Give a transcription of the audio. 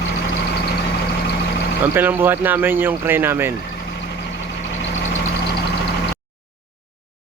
Ang pinambuhat namin yung crane namin.